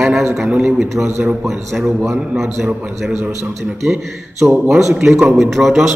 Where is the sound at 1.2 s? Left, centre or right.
Centre.